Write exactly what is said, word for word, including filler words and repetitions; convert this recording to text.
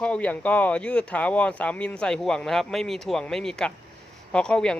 ข้อเหวี่ยงก็ยืดถาวรสามมิลใส่ห่วงนะครับ ไม่มีถ่วงไม่มีกัด พอข้อเหวี่ยง